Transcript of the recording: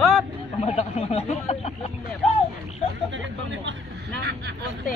Up! Pamatak naman. Yung left. Hakbang mo. Ng konti.